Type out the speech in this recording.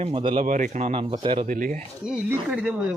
ಮೊದಲ ಬಾರಿ ಕಣ ನಾನು ಬರ್ತಾ ಇರೋದು ಇಲ್ಲಿಗೆ. ಇಲ್ಲಿ.